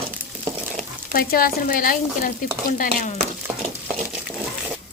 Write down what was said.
పచ్చివాసన పోయేలాగా ఇంక ఇలా తిప్పుకుంటానే ఉన్నాం.